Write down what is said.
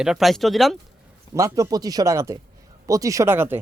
এটার প্রাইসটাও দিলাম মাত্র 2500 টাকাতে, 2500 টাকাতে।